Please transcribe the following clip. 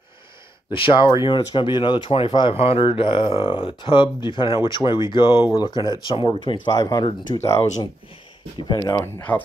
The shower unit's going to be another $2,500. The tub, depending on which way we go, we're looking at somewhere between $500 and $2,000, depending on how